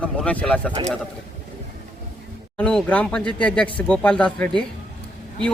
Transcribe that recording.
ಮೂರನೇ ಶಿಲಾಶಾಸನ ಹೇಳ್ತತ್ರಿ. ನಾನು ಗ್ರಾಮ ಪಂಚಾಯತಿ ಅಧ್ಯಕ್ಷ ಗೋಪಾಲ್ ದಾಸ್ ರೆಡ್ಡಿ. ಈ.